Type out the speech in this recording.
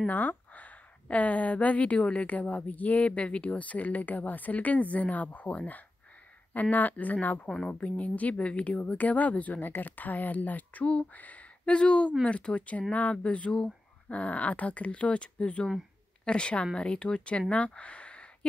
እና በቪዲዮ ልገባ ብዬ በቪዲዮ ልገባ ስል ግን ዝናብ ሆነ እና ዝናብ ሆኖብኝ እንጂ በቪዲዮ ብገባ ብዙ ነገር ታያላችሁ። ብዙ ምርቶችና ብዙ አታክልቶች፣ ብዙም እርሻ መሬቶች እና።